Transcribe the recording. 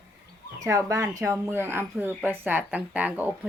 ชาวบ้านชาวเมืองอำเภอปราสาทต่างๆ ก็อพ